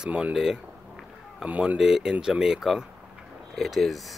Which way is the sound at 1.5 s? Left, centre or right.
Centre.